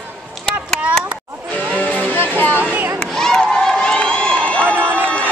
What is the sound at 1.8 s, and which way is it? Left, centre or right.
Music, left.